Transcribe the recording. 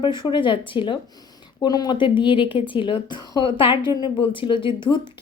সরে যাচ্ছিল, কোনো মতে দিয়ে রেখেছিল। তো তার জন্য বলছিল যে ধুত।